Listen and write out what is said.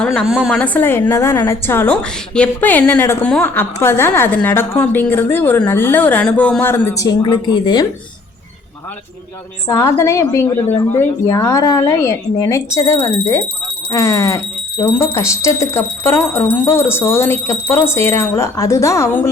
நம்ம மனசில் என்ன தான் நினச்சாலும் எப்போ என்ன நடக்குமோ அப்போ தான் அது நடக்கும் அப்படிங்கிறது ஒரு நல்ல ஒரு அனுபவமாக இருந்துச்சு எங்களுக்கு. இது சாதனை அப்படிங்கிறது வந்து யாரால் நினைச்சதை வந்து ரொம்ப கஷ்டத்துக்கு அப்புறம் ரொம்ப ஒரு சோதனைக்கு அப்புறம் செய்கிறாங்களோ அதுதான் அவங்களுக்கு.